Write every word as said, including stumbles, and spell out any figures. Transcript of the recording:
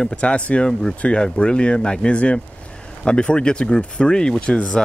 potassium. Group two, you have beryllium, magnesium. And before we get to group three, which is uh,